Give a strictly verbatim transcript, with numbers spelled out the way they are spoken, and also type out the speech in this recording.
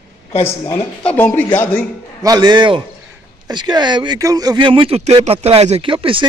Conhece não, né? Tá bom, obrigado, hein? Valeu. Acho que é, é que eu, eu vinha muito tempo atrás aqui, eu pensei